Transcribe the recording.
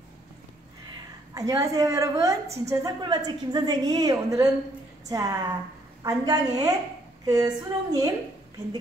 안녕하세요 여러분. 진천 산골맛집 김선생이 오늘은 자 안강의 그 순옥님 밴드.